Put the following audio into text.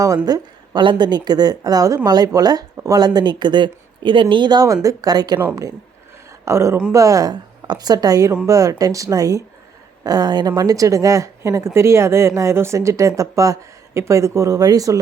வந்து வளர்ந்து நிற்குது, அதாவது மலை போல் வளர்ந்து நிற்குது, இதை நீ தான் வந்து கரைக்கணும் அப்படின்னு. அவர் ரொம்ப அப்செட் ஆகி ரொம்ப டென்ஷன் ஆகி, என்னை மன்னிச்சிடுங்க, எனக்கு தெரியாது, நான் ஏதோ செஞ்சிட்டேன் தப்பாக, இப்போ இதுக்கு ஒரு வழி சொல்லுங்க.